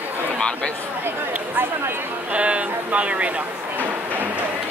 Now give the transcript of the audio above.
Tomato base? Margarita.